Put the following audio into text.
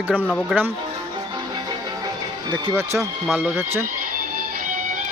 গ্রাম নবগ্রাম দেখতে পাচ্ছ মাল লোড হচ্ছে।